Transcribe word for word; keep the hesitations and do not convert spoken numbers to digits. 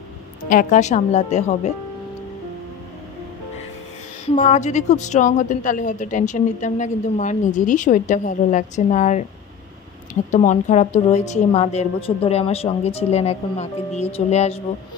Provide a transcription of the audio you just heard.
একা সামলাতে হবে। মা যদি খুব স্ট্রং হতেন তাহলে হয়তো টেনশন নিতাম না, কিন্তু মার নিজেরই শরীরটা ভালো লাগছে না। আর একটা মন খারাপ তো রয়েছে, মা দেড় বছর ধরে আমার সঙ্গে ছিলেন, এখন মাকে দিয়ে চলে আসবো।